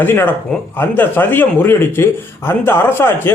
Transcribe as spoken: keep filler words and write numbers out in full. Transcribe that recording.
சதி நடக்கும். அந்த சதியை முறியடிச்சு அந்த அரசாட்சியை.